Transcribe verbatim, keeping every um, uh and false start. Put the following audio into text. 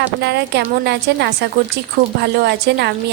আপনারা কেমন আছেন? আশা করছি খুব ভালো আছেন। আমি।